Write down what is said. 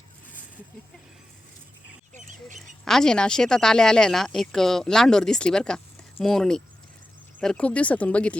आज आहे ना शेतात आल्या आल्या ना एक लांडोर दिसली बरं का, मोरणी. तर खूप दिवसातून बघितली.